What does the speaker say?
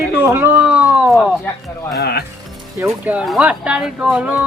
ડોહલો. Check કરવાનું. એવું કહેવાનું, વાહ તારી ડોહલો.